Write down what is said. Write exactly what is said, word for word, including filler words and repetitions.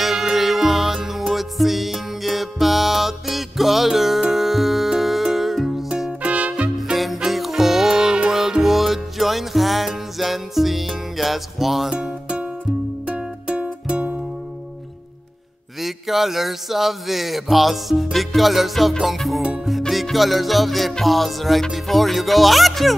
Everyone would sing about the colors. Then the whole world would join hands and sing as one. The colors of the bus, the colors of Kung Fu, the colors of the paws right before you go. Achoo!